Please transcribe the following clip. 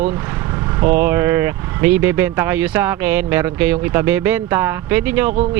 Or may ibebenta kayo sa akin, meron kayong ipabebenta, pwede nyo akong